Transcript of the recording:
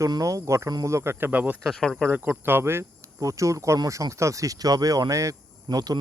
জন্য গঠনমূলক একটা ব্যবস্থা সরকারের করতে হবে। প্রচুর কর্মসংস্থান সৃষ্টি হবে, অনেক নতুন।